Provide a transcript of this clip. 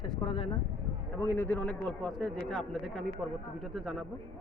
শেষ করা যায় না। এবং এই নদীর অনেক গল্প আছে, যেটা আপনাদেরকে আমি পরবর্তী ভিডিওতে জানাবো।